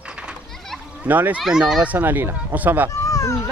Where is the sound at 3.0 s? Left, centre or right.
Left.